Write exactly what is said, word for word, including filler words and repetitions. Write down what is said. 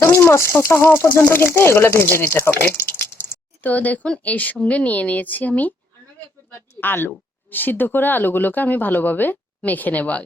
একদমই মশমশা হওয়া পর্যন্ত কিন্তু এগুলো ভেজে নিতে হবে। তো দেখুন, এর সঙ্গে নিয়ে নিয়েছি আমি আলু। সিদ্ধ করা আলুগুলোকে আমি ভালোভাবে মেখে নেব।